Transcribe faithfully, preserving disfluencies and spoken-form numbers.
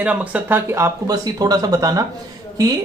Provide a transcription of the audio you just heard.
मेरा मकसद था कि आपको बस ये थोड़ा सा बताना कि।